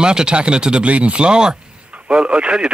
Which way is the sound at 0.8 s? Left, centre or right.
Right.